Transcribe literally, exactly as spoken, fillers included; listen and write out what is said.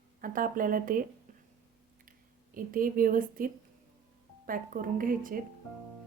आता आपल्याला ते इथे व्यवस्थित पॅक करून घ्यायचे.